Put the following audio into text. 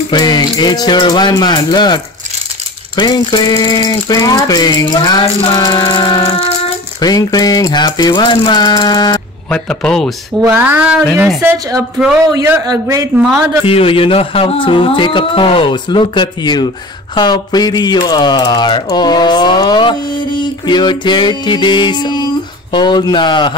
Kring, it's your 1 month. Look. Kring, kring, kring, kring, 1 month. Kring, kring, happy 1 month. What a pose. Wow, you're such a pro. You're a great model. You know how to take a pose. Look at you. How pretty you are. Oh, you're so pretty, you're 30 days old now.